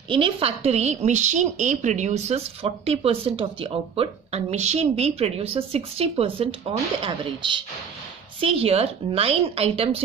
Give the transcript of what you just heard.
In a factory, machine A produces 40% of the output and machine B produces 60% on the average. See here, 9 items.